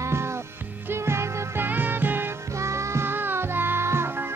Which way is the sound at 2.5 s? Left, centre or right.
Right.